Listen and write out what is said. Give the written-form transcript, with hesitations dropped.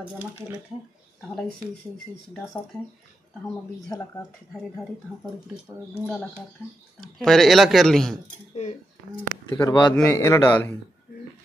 जमा कर लेते तो ऐसे ऐसे ऐसे ऐसे डसत हैं, तो हम बीजा ला करते धरे धरे, तो हम पर ऊपर गुड़ा ला करते। पहले एला कर ली, तेकर बाद में एला डाल।